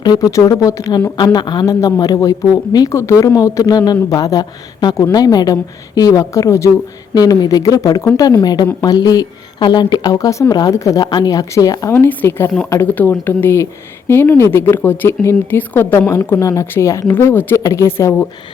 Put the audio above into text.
రేపు చూడబోతున్నాను అన్న ఆనందం మరోవైపు, మీకు దూరం అవుతున్నానన్న బాధ నాకు ఉన్నాయి మేడం. ఈ ఒక్కరోజు నేను మీ దగ్గర పడుకుంటాను మేడం, మళ్ళీ అలాంటి అవకాశం రాదు కదా అని అక్షయ అవని శ్రీకర్ను అడుగుతూ ఉంటుంది. నేను నీ దగ్గరకు వచ్చి నిన్ను తీసుకొద్దాం అనుకున్నాను అక్షయ, నువ్వే వచ్చి అడిగేశావు.